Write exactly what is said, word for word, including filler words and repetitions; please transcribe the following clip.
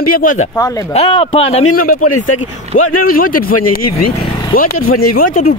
Kwanza. Pole baba. Ah, hapana, mimi mambo pole sitaki. Wa- Wacha tufanye hivi. Wacha tufanye hivi. Wacha tu.